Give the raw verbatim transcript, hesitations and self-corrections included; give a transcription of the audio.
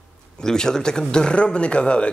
Gdyby chciał zrobić taki drobny kawałek.